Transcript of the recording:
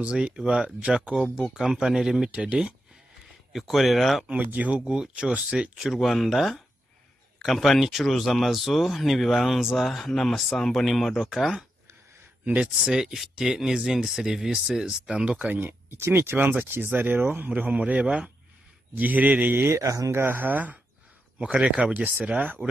Ba Jacob Company Limited ikorera mu gihugu cyose cy'u Rwanda, kampani icuruza amazu n'ibibanza n'amasambu n'imodoka, ndetse ifite n'izindi serivisi zitandukanye. Iki ni ikibanza cyiza rero muriho mureba, giherereye ahangaha mu karere ka Bugesera.